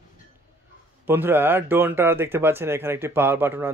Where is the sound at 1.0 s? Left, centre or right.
Centre.